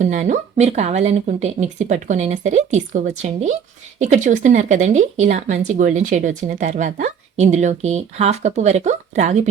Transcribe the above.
మీరు కావాలనుకుంటే మిక్సీ పట్టుకొనైనా సరే తీసుకోవచ్చండి. ఇక్కడ చూస్తున్నారు కదండి, ఇలా మంచి గోల్డెన్ షేడ్ వచ్చిన తర్వాత ఇందులోకి హాఫ్ కప్పు వరకు రాగి